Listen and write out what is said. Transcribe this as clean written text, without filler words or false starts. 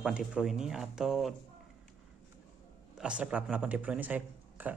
88D Pro ini atau Asreg 88D Pro ini saya